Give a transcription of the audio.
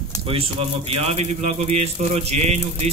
Koji su vam objavili blagovijest o rođenju.